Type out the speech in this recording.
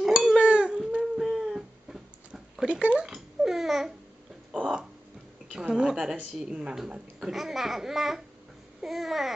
ママ。これかな。お、今日の新しいママこれ。ママ。